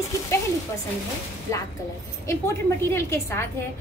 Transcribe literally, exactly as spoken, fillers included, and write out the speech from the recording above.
इसकी पहली पसंद है black colour, imported material के साथ है।